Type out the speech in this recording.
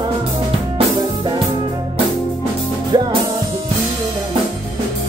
You and I, just the two of us.